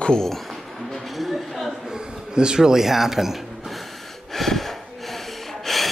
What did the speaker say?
Cool. This really happened.